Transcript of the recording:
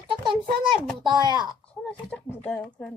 조금 손에 묻어요. 손에 살짝 묻어요. 그런.